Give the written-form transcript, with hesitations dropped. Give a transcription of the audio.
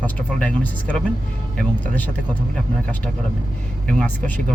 First of all diagnosis করাবেন এবং তাদের সাথে কথা বলে আপনারা কাজটা করাবেন। এবং আজকেও সেই।